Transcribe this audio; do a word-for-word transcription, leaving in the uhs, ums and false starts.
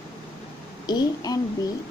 A and B.